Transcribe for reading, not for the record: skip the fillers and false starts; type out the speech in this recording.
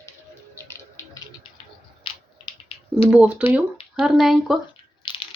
Збовтую гарненько.